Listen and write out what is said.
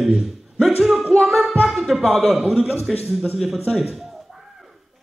Dir. Mais tu ne crois même pas qu'il te pardonne. Aber du glaubst gar nicht, dass er dir verzeiht.